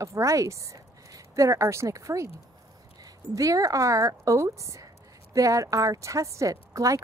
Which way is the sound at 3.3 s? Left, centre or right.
Right.